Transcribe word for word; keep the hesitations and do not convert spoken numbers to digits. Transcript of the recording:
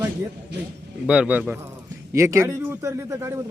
घेत नाही. बर बर बर एक एक गाडी बी उतरली तर गाडीमध्ये.